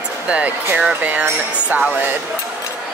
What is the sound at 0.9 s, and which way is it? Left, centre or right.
Music, right.